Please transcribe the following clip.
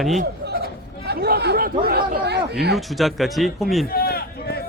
1루 주자까지 홈인.